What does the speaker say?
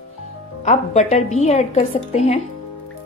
आप बटर भी ऐड कर सकते हैं।